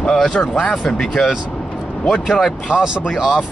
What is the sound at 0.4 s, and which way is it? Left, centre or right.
Speech, left.